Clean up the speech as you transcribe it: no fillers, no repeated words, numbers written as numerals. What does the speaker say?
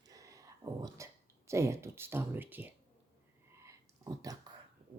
От. Це я тут ставлю ті. Отак.